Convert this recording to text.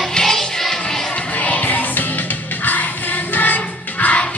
Education is the way I see. I can learn, I